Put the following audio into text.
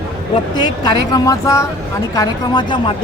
प्रत्येक कार्यक्रमाचा आणि कार्यक्रमाच्या माध्यमातून.